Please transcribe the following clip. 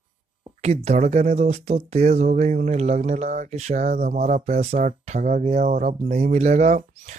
की धड़कनें दोस्तों तेज़ हो गई। उन्हें लगने लगा कि शायद हमारा पैसा ठगा गया और अब नहीं मिलेगा।